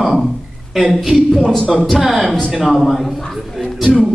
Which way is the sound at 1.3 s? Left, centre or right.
Centre.